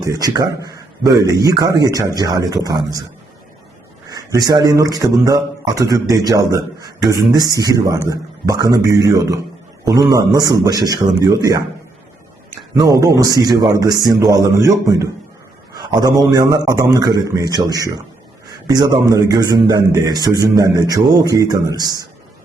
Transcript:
Ortaya çıkar, böyle yıkar geçer cehalet otağınızı. Risale-i Nur kitabında Atatürk Deccal'dı. Gözünde sihir vardı. Bakanı büyülüyordu. Onunla nasıl başa çıkalım diyordu ya. Ne oldu? Onun sihri vardı, sizin dualarınız yok muydu? Adam olmayanlar adamlık öğretmeye çalışıyor. Biz adamları gözünden de sözünden de çok iyi tanırız.